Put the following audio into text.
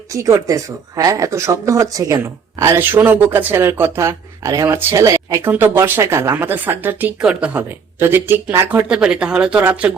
কি করতেছো? হ্যাঁ, এত শব্দ হচ্ছে কেন? আরে শোনো বোকা ছেলের কথা। আরে আমার ছেলে, এখন তো বর্ষাকাল, আমাদের ছাদটা ঠিক করতে হবে। যদি ঠিক না করতে পারি তাহলে তো রাত্রে।